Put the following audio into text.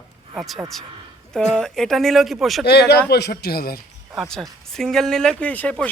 আচ্ছা আচ্ছা, তো এটা নিলেও কি 65 এইটাও 65,000। আচ্ছা, সিঙ্গেল নিলে কি সেই?